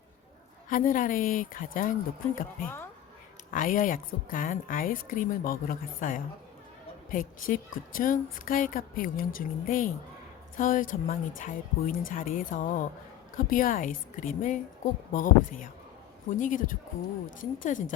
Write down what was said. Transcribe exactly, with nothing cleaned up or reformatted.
하늘 아래 가장 높은 카페. 아이와 약속한 아이스크림을 먹으러 갔어요. 백십구 층 스카이 카페 운영 중인데 서울 전망이 잘 보이는 자리에서 커피와 아이스크림을 꼭 먹어보세요. 분위기도 좋고 진짜 진짜.